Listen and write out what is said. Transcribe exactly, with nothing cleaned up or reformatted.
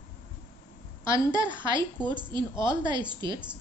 Under High Courts in all the states.